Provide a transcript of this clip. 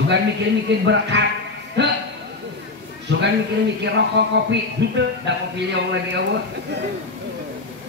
Sugan mikir-mikir berkat. Heuh. Sugan mikir-mikir rokok kopi, henteu da kopi liong lagi eueuh.